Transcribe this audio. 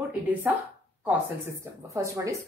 It is a causal system. First one is